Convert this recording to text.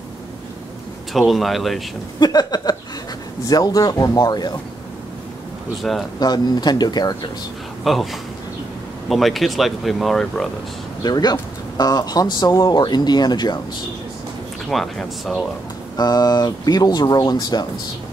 Total Annihilation. Zelda or Mario? Who's that? Nintendo characters. Oh. Well, my kids like to play Mario Brothers. There we go. Han Solo or Indiana Jones? Come on, Han Solo. Beatles or Rolling Stones?